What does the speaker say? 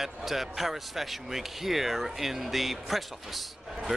At Paris Fashion Week here in the press office.